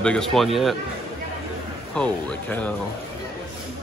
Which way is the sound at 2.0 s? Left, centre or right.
Centre.